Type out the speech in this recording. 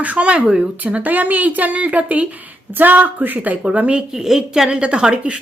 সময় হয়ে উঠছে না, তাই আমি এই চ্যানেলটাতেই যা খুশি তাই করবো। আমি এই চ্যানেলটাতে হরে কৃষ্ণ।